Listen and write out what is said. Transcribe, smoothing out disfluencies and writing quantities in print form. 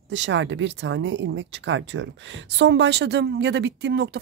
Dışarıda bir tane ilmek çıkartıyorum. Son başladığım ya da bittiğim nokta.